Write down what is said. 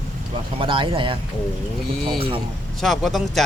ว่าธรรมดาที่ไหนอะ โอ้ย ทองคำ ชอบก็ต้องจัด